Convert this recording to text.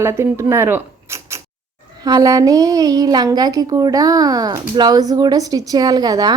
ఎలా తింటున్నారో. అలానే ఈ లంగాకి కూడా బ్లౌజ్ కూడా స్టిచ్ చేయాలి కదా.